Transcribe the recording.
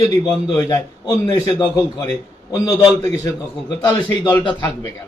যদি বন্ধ হয়ে যায়, অন্য এসে দখল করে, অন্য দল থেকে এসে দখল করে, তাহলে সেই দলটা থাকবে কেন?